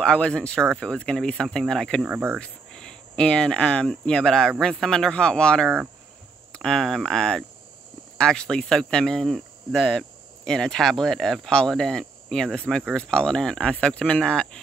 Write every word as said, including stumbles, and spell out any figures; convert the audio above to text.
I wasn't sure if it was gonna be something that I couldn't reverse. And, um, you know, but I rinsed them under hot water. Um, I actually soaked them in the, in a tablet of Polident, you know, the Smoker's Polident. I soaked them in that.